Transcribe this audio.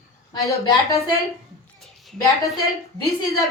माझ्याजवळ बॅट असेल, this is a.